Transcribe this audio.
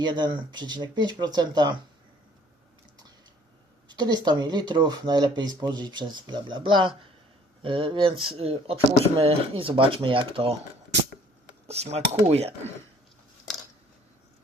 1,5%, 400 ml, najlepiej spożyć przez bla bla bla. Więc otwórzmy i zobaczmy, jak to smakuje.